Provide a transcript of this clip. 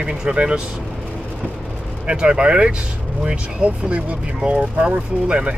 Intravenous antibiotics, which hopefully will be more powerful and